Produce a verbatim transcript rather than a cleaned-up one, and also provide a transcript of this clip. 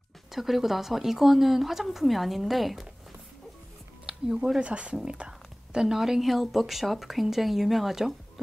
자, 그리고 나서 이거는 화장품이 아닌데 이거를 샀습니다. The Notting Hill Bookshop 굉장히 유명하죠?